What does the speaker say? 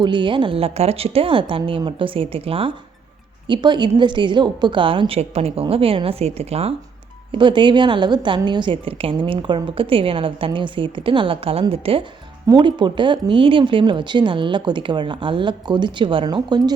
புளியை நல்லா கரைச்சிட்டு அந்த தண்ணியை மட்டும் சேர்த்துக்கலாம். இப்போ இந்த ஸ்டேஜில் உப்பு காரம் செக் பண்ணிக்கோங்க, வேணும்னா சேர்த்துக்கலாம். இப்போ தேவையான அளவு தண்ணியும் சேர்த்துருக்கேன். இந்த மீன் குழம்புக்கு தேவையான அளவு தண்ணியும் சேர்த்துட்டு நல்லா கலந்துட்டு மூடி போட்டு மீடியம் ஃப்ளேமில் வச்சு நல்லா கொதிக்க விடலாம். நல்லா கொதித்து வரணும். கொஞ்சம்.